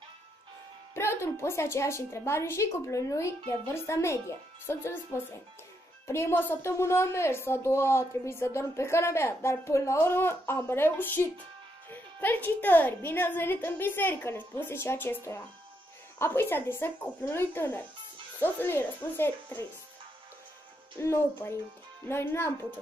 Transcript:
Preotul puse aceeași întrebare și cuplului de vârstă medie. Soțul spuse: prima săptămână am mers, a doua a trebuit să dorm pe canapea, dar până la urmă am reușit. Felicitări, bine ați venit în biserică, le spuse și acestora. Apoi se adresă cuplului tânăr. Soțul îi răspunse trist: nu, părinte, noi n-am putut.